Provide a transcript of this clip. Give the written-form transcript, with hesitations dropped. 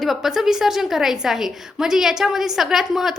बाप्पाचं विसर्जन करायचं आहे. म्हणजे याच्यामध्ये सगळ्यात महत्त्वाचं.